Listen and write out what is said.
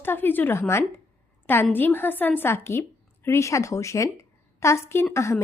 Mustafizur Rahman, Tanzim Hasan Shakib, Rishad Hossain, Taskin Ahmed.